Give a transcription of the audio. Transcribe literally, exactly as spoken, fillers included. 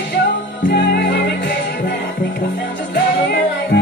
Call me crazy, but I think I found the love of my life.